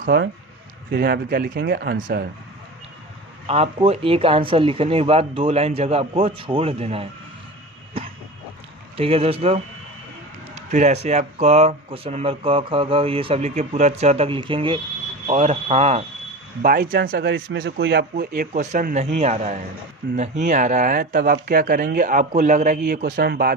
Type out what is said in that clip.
ख, फिर यहाँ पे क्या लिखेंगे, आंसर। आपको एक आंसर लिखने के बाद दो लाइन जगह आपको छोड़ देना है, ठीक है दोस्तों। फिर ऐसे आप क, क्वेश्चन नंबर क ख ग ये सब लिख के पूरा च तक लिखेंगे। और हाँ, बाई चांस अगर इसमें से कोई आपको एक क्वेश्चन नहीं आ रहा है तब आप क्या करेंगे, आपको लग रहा है कि ये क्वेश्चन हम बाद